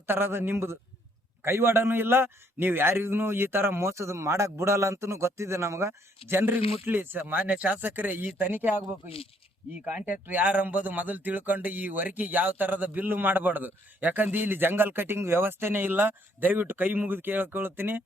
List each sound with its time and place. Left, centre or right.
0.1 s speech: right
9.8 s speech: right